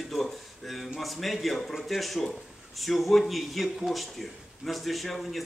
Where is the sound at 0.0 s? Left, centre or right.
Centre.